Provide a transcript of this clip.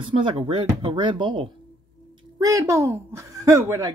It smells like a red ball. Red ball. What I